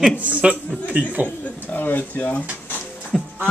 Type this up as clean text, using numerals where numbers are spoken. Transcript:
Certain people. Alright, yeah.